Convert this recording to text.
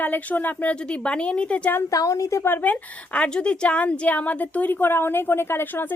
Collection আপনারা যদি বানিয়ে নিতে চান তাও নিতে পারবেন। আর যদি চান যে আমাদের তৈরি করা অনেক অনেক কালেকশন আছে।